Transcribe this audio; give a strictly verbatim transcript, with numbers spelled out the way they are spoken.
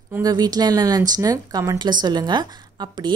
உங்கள் வீட்டில் என்ன லஞ்சுன்னு கமெண்ட்டில் சொல்லுங்கள். அப்படியே.